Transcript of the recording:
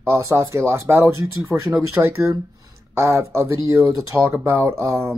Sasuke Last Battle Jutsu for Shinobi Striker. I have a video to talk about